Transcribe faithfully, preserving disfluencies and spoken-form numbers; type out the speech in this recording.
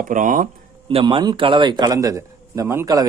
அப்புறம் இந்த மண் கலவை கலந்தது, இந்த மண் கலவை.